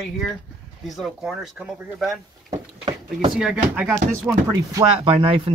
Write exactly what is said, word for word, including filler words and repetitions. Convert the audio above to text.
Right here, these little corners. Come over here, Ben. Like you see, I got I got this one pretty flat by knifing.